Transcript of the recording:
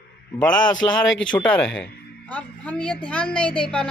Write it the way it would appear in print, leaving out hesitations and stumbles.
बड़ा असलहा रहे कि छोटा रहे? अब हम ये ध्यान नहीं दे पाना।